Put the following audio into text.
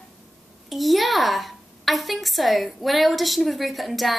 Yeah, I think so. When I auditioned with Rupert and Dan,